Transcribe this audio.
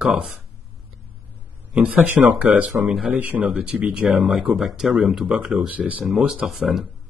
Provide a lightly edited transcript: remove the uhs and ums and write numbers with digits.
Cough. Infection occurs from inhalation of the TB germ Mycobacterium tuberculosis and most often